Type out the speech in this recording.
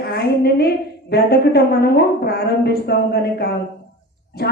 ఆయన్ని వెతకటం మనము ప్రారంభిస్తాం కనుక.